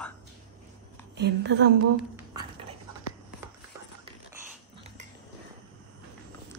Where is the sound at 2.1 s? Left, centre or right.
Centre.